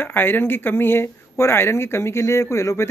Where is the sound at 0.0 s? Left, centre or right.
Left.